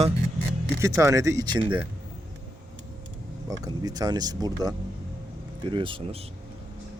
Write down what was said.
İki tane de içinde. Bakın bir tanesi burada. Görüyorsunuz.